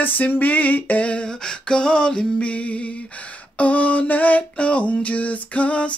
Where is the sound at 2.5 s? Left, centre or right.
Left.